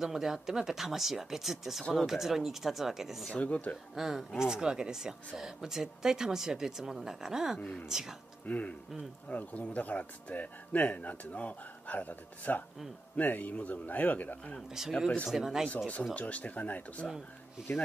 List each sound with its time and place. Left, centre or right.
0.0 s speech: centre
3.3 s speech: left
3.9 s speech: centre
8.5 s speech: left
14.7 s speech: centre
16.2 s speech: left